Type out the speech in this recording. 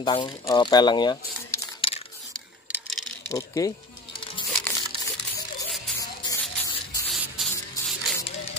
Tentang pelengnya. Oke.